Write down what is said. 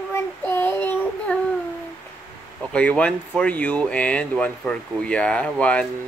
Okay, one for you and one for Kuya. One.